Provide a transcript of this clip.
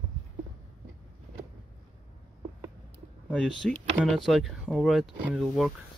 Now you see, and it's like all right, and it will work.